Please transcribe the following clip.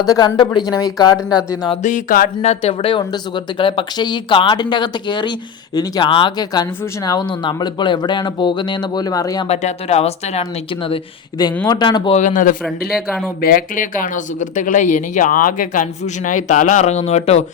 അത് കണ്ടുപിടിക്കണം ഈ കാട്ടിന്റെ അകത്ത് നിന്ന്. അത് ഈ കാട്ടിന്റെ അകത്ത് എവിടെയോ ഉണ്ട് സുഹൃത്തുക്കളെ. പക്ഷേ ഈ കാടിന്റെ അകത്ത് കയറി എനിക്ക് ആകെ കൺഫ്യൂഷൻ ആവുന്നു. നമ്മളിപ്പോൾ എവിടെയാണ് പോകുന്നതെന്ന് പോലും അറിയാൻ പറ്റാത്തൊരവസ്ഥയിലാണ് നിൽക്കുന്നത്. ഇതെങ്ങോട്ടാണ് പോകുന്നത്? ഫ്രണ്ടിലേക്കാണോ ബാക്കിലേക്കാണോ? സുഹൃത്തുക്കളെ, എനിക്ക് ആകെ കൺഫ്യൂഷനായി തല ഇറങ്ങുന്നു കേട്ടോ.